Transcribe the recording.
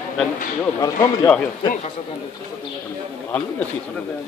Ben yok. Karışma mı diyor? Yok yok. Alın da.